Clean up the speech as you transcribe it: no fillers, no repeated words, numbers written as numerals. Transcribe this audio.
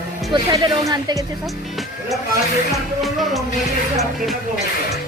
কোথায় রং আনতে গেছে সব?